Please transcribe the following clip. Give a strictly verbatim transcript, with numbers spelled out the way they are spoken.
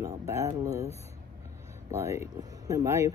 No battlers. Like, in my